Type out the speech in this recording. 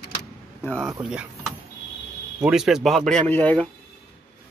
हाँ, खुल गया। बूट स्पेस बहुत बढ़िया मिल जाएगा।